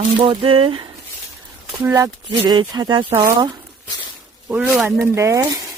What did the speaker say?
양버들 군락지를 찾아서 올라왔는데.